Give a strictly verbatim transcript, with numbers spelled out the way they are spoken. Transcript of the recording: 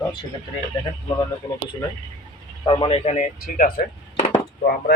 সেক্ষেত্রে দেখেন কোনো ধরনের কোনো কিছু নেই, তার মানে এখানে ঠিক আছে। তো আমরা।